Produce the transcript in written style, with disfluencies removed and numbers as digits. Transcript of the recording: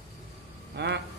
Đó.